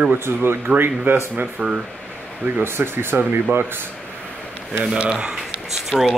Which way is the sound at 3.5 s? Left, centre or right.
Right.